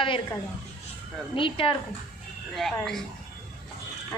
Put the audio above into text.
இருக்காது, நீட்டாக இருக்கும். பாருங்க.